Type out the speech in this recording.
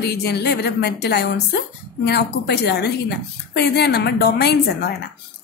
റീജിയനിൽ ഇവരെ metal ions ഇങ്ങനെ ഒക്കുപ്പൈ ചെയ്താണ് ഇരിക്കുന്നത്. അപ്പോൾ ഇതിനാണ് നമ്മൾ ഡൊമൈൻസ് എന്ന് പറയുന്നത്.